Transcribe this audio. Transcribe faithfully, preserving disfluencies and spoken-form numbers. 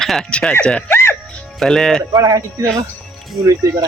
আচ্ছা আচ্ছা, তাহলে। কড়া।